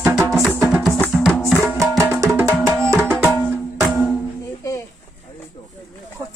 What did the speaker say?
Eh, eh.